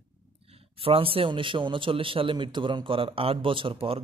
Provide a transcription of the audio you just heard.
ফ্রান্সে 1939 সালে মৃত্যুবরণ করার 8 বছর পর।